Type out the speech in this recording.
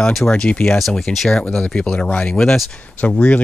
Onto our GPS, and we can share it with other people that are riding with us. So really,